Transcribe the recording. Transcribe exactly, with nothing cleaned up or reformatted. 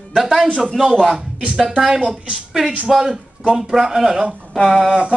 The times of Noah is the time of spiritual compra- ano, no, uh,